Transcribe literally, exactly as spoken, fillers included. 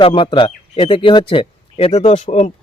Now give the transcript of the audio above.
তাপমাত্রা, এতে কি হচ্ছে? এতে তো।